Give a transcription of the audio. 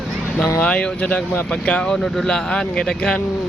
Mangayo jud ang mga pagkaon o dulaan kay daghan.